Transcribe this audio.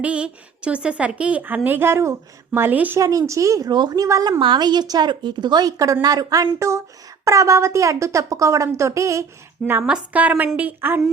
చూసేసరికి అన్నయ్య గారు మలేషియా నుంచి రోహిణి వాళ్ళ మావయ్య వచ్చారు, ఇదిగో ఇక్కడున్నారు అంటూ ప్రభావతి అడ్డు తప్పుకోవడంతో నమస్కారం అండి.